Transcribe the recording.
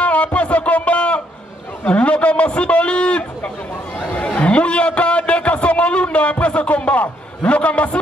Après ce combat, Lokamba Sibolit, Mouyaka de Kasongolunda après ce combat. Lokamba.